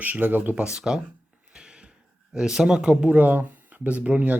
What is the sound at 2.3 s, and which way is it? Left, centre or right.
Speech, centre.